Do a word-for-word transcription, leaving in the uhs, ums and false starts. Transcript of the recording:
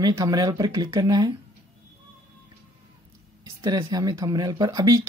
हमें थंबनेल पर क्लिक करना है। इस तरह से हमें थंबनेल पर अभी।